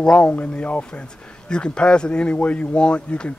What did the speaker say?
Wrong in the offense. You can pass it any way you want. You can.